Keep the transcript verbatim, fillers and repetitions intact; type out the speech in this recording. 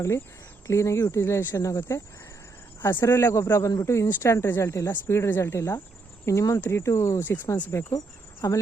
ಆಗಲಿ ಕ್ಲೀನಾಗಿ ಯುಟಿಲೈಸೇಷನ್ ಆಗುತ್ತೆ. ಹಸಿರೆಲೆ ಗೊಬ್ಬರ ಬಂದ್ಬಿಟ್ಟು ಇನ್ಸ್ಟಂಟ್ ರಿಸಲ್ಟ್ ಇಲ್ಲ, ಸ್ಪೀಡ್ ರಿಸಲ್ಟ್ ಇಲ್ಲ. Minimum three to six months ಬೇಕು. ಆಮೇಲೆ.